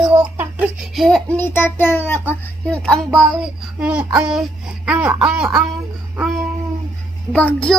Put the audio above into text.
Tapos ni tatay nakashoot ang bagyo, ang bagyo.